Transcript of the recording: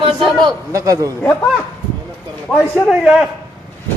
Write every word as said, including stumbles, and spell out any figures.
माणसं मग. नका जाऊ. हे पहा, पैसे नाही यार.